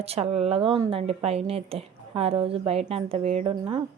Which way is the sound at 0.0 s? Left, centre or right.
Right.